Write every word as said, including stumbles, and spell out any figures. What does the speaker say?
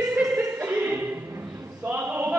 Sì, sì, sì, sono.